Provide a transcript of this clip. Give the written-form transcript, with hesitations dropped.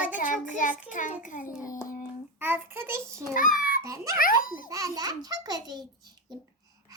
Çok Kalacaktan kalayım. Arkadaşım, ben de senden çok özür dilerim.